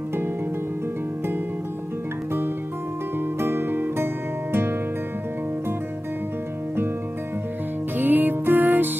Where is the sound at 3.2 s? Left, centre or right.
Right.